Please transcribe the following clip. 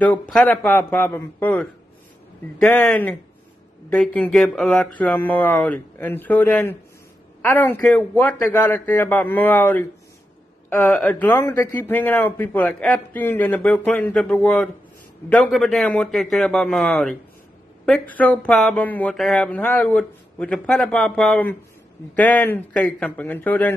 Their pedophile problem first. Then they can give a lecture on morality. Until then, I don't care what they gotta say about morality. As long as they keep hanging out with people like Epstein and the Bill Clintons of the world, don't give a damn what they say about morality. Fix their problem, what they have in Hollywood, with the pedophile problem, then say something. Until then,